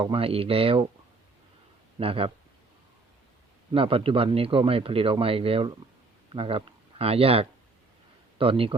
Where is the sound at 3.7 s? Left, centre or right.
Right.